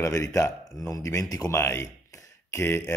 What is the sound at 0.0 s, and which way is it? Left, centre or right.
Speech, left.